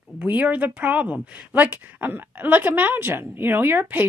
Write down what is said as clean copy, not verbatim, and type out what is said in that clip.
We are the problem. Like imagine, you're a patient.